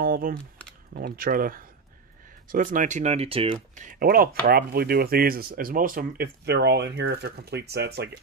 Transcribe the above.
All of them. I want to try to. So that's 1992. And what I'll probably do with these is most of them, if they're all in here, if they're complete sets, like